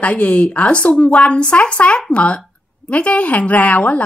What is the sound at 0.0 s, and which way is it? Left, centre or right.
Speech, left.